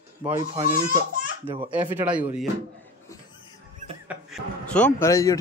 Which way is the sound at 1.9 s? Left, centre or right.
Centre.